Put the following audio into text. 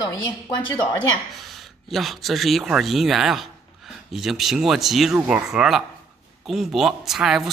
东银，管值多少钱？呀，这是一块银元呀，已经评过级入过盒了，公博XF。